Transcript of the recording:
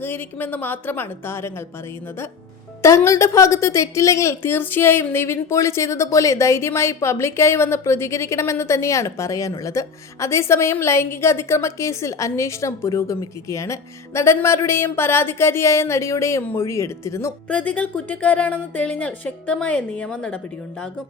സഹകരിക്കുമെന്ന് മാത്രമാണ് താരങ്ങൾ പറയുന്നത്. തങ്ങളുടെ ഭാഗത്ത് തെറ്റില്ലെങ്കിൽ തീർച്ചയായും നിവിൻ പോളി ചെയ്തതുപോലെ ധൈര്യമായി പബ്ലിക്കായി വന്ന് പ്രതികരിക്കണമെന്ന് തന്നെയാണ് പറയാനുള്ളത്. അതേസമയം ലൈംഗിക അതിക്രമ കേസിൽ അന്വേഷണം പുരോഗമിക്കുകയാണ്. നടന്മാരുടെയും പരാതിക്കാരിയായ നടിയുടെയും മൊഴിയെടുത്തിരുന്നു. പ്രതികൾ കുറ്റക്കാരാണെന്ന് തെളിഞ്ഞാൽ ശക്തമായ നിയമ നടപടിയുണ്ടാകും.